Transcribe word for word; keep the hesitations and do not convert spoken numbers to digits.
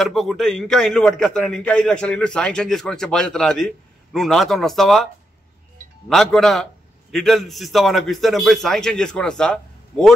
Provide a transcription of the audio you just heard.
సరిపోకుంటే ఇంకా ఇండ్లు పట్టుకొస్తానని ఇంకా ఐదు లక్షల ఇండ్లు శాంక్షన్ చేసుకొని వచ్చే బాధ్యత నాది. నువ్వు నాతో వస్తావా, నాకు కూడా డీటెయిల్స్ ఇస్తావా? నాకు ఇస్తే నేను పోయి శాంక్షన్ చేసుకొని వస్తా.